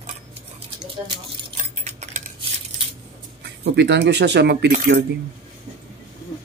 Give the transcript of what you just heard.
Gupitan ko siya, siya mag-pedicure din.